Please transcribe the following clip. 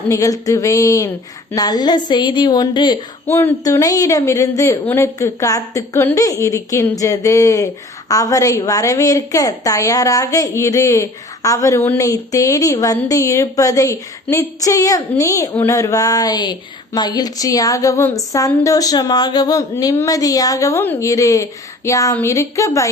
நிகழ்த்துவேன். நல்ல செய்தி ஒன்று உன் துணையிடமிருந்து உனக்கு காத்து கொண்டு இருக்கின்றது. அவரை வரவேற்க தயாராக இரு. அவர் உன்னை தேடி வந்து இருப்பதை நிச்சயம் நீ உணர்வாய். மகிழ்ச்சியாகவும் சந்தோஷமாகவும் நிம்மதியாகவும் இரு. யாம் இருக்க.